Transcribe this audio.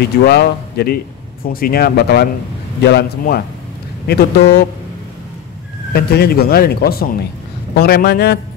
Dijual, jadi fungsinya bakalan jalan semua. Ini tutup pentilnya juga nggak ada nih, kosong nih. Pengeremannya.